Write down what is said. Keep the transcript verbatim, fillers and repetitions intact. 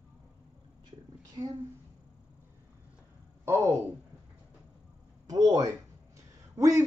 Jared McCann. Oh, boy. We've